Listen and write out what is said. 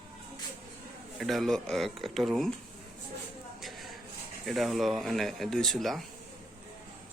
এটা হলো একটা রুম। এটা হলো মানে দুই চুলা।